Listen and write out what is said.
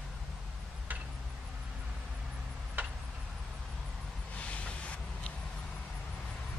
(no speech)